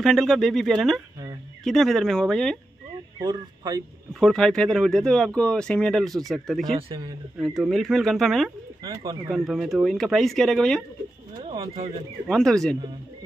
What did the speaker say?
फैंटल का baby pair है ना? हाँ। कितना फेदर में हुआ भैया ये? 4-5। 4-5 फेदर होते हैं तो आपको सेमी एडल्ट सोच सकता है। देखिए। हाँ, तो male female confirm है ना? हाँ, कंफर्म है। तो इनका प्राइस क्या रहेगा भैया? 1000। 1000।